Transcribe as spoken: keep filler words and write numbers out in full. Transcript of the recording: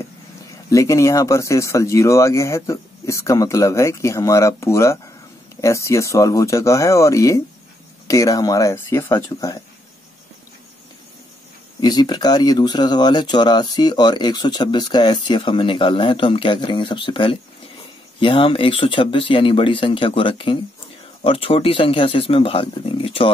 लेकिन यहाँ पर शेषफल जीरो आ गया है, तो इसका मतलब है कि हमारा पूरा H C F solve हो चुका है और ये तेरह हमारा H C F आ चुका है। इसी प्रकार ये दूसरा सवाल है, चौरासी और एक सौ छब्बीस का H C F हमें निकालना है। तो हम क्या करेंगे, सबसे पहले यहाँ हम एक सौ छब्बीस यानी बड़ी संख्या को रखेंगे और छोटी संख्या से इसमें भाग दे देंगे।